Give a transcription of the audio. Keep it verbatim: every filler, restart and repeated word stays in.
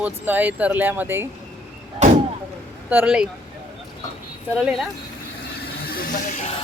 पोचलो आहे तरल्यामध्ये. तरले, तरले ना.